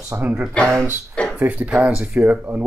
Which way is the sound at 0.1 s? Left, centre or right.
Right.